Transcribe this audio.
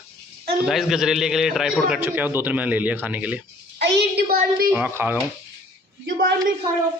तो गाइस गजरेले के लिए dry fruit cut चुके हैं, 2-3 मैंने ले लिया खाने के लिए। हाँ खा रहा हूँ। जुबान भी खा रहा हूँ।